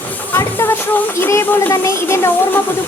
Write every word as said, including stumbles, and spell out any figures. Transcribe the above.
അടുത്ത വർഷവും ഇതേപോലെ തന്നെ ഇതിന്റെ ഓർമ്മ.